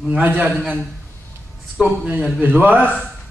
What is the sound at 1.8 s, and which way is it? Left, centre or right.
A man's voice, right.